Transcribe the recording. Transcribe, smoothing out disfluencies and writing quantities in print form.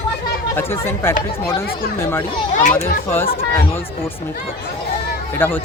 আজকে Saint Patrick's modern school Memari আমাদের first annual sports meet হচ্ছে। এটা হচ্ছে।